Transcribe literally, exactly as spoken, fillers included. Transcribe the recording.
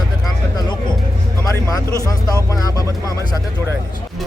સાથે કામ કરતા લોકો, અમારી માતૃ સંસ્થાઓ પણ આ બાબતમાં અમારી સાથે જોડાયેલી છે.